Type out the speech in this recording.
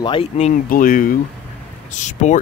Lightning blue Sport.